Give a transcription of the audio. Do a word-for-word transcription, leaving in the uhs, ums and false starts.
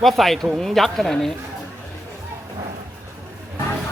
ว่าใส่ถุงยักษ์ขนาดนี้